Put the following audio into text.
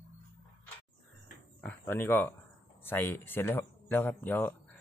อ่ะตอนนี้ก็ใส่เสร็จแล้วครับ เดี๋ยว